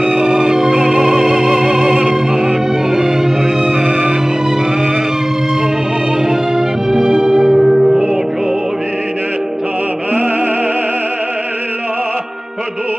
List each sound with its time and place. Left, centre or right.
0.0 s music: right
6.2 s music: centre